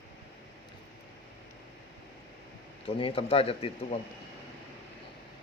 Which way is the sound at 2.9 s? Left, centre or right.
Left.